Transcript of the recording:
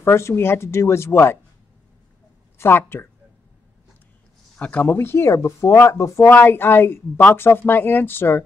First thing we had to do was what? Factor. I come over here. Before I box off my answer,